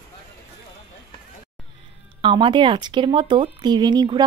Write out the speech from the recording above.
আমাদের আজকের মতো ত্রিবেণী ঘোরা।